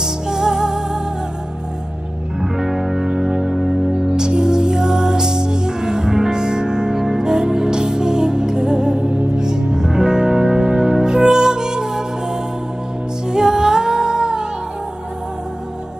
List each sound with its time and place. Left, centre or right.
0.0 s music: centre
2.4 s music: centre
4.2 s music: centre